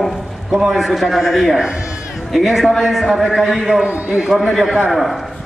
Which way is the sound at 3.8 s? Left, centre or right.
Right.